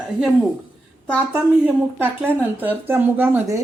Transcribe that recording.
हे मूग. तर आता मी हे मूग टाकल्यानंतर त्या मुगामध्ये.